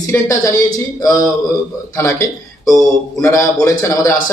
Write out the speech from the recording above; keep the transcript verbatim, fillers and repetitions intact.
ইনসিডেন্টটা জানিয়েছি আহ, থানাকে, তো ওনারা বলেছেন আমাদের আশ্বাস।